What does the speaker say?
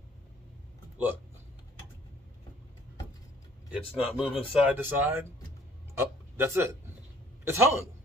Look, it's not moving side to side. Up, that's it. It's hung.